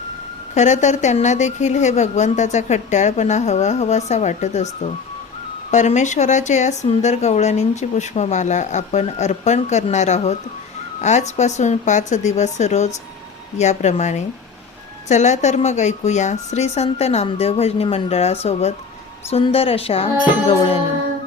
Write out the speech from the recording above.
खरं तर त्यांना देखील हे भगवंताचा खट्याळपणा हवा हवासा वाटत असतो. परमेश्वराच्या या सुंदर गवळणींची पुष्पमाला आपण अर्पण करणार आहोत आजपासून 5 दिवस रोज याप्रमाणे. चला तर मग ऐकूया श्री संत नामदेव भजनी मंडळासोबत सुंदर अशा गवळणी.